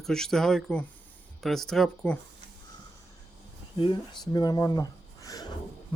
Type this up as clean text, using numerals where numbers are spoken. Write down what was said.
Кручите гайку, берете тряпку і собі нормально.